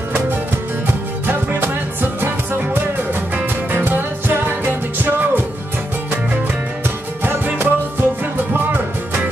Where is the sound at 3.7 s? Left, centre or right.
Right.